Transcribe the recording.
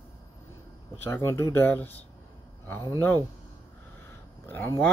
What y'all gonna do, Dallas? I don't know. But I'm watching.